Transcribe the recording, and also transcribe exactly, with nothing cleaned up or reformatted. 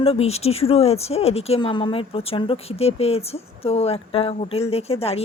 বৃষ্টি শুরু হয়েছে, এদিকে মামামের প্রচণ্ড খিদে পেয়েছে, তো একটা হোটেল দেখে দাঁড়িয়ে।